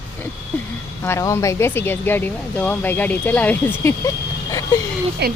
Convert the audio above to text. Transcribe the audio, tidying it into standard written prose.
અમારા ઓમભાઈ બેસી ગયા છે ગાડીમાં. જો, ઓમભાઈ ગાડી ચલાવે છે.